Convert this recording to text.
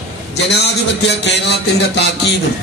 ജനാധിപത്യ കേരളത്തിന്റെ താക്കീതും.